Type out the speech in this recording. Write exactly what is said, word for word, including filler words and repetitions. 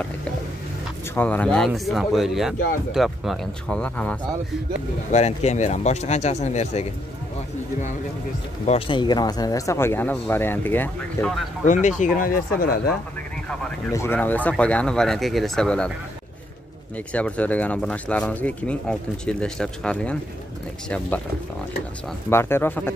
Chixollar ham yangisidan qo'yilgan, tugab qolmagan chixollar hammasi. Variantga ham beraman. Boshda qanchasini bersak? Yigirma million bersa. Boshdan yigirmasini bersa, qolgani variantiga kelib. o'n besh yigirma bersa bo'ladi. o'n besh yigirma bersa, qolgani variantga kelsa bo'ladi. Nexia bir so'ragan obunachilarimizga ikki ming oltinchi yilda ishlab chiqarilgan Nexia bir avtomashinasi. Barter faqat.